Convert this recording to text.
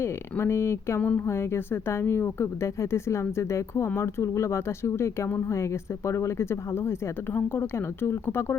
মানে কেমন হয়ে গেছে। তাই আমি ওকে দেখাইতেছিলাম যে দেখো আমার চুলগুলো বাতাসে উড়ে কেমন হয়ে গেছে। পরে বলে কি যে ভালো হয়েছে, এত ঢং করো কেন, চুল খোপা করে।